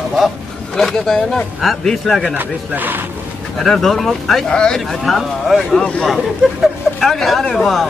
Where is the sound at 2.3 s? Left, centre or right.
Right.